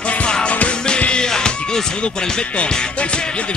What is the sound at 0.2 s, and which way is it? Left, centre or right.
Music, left.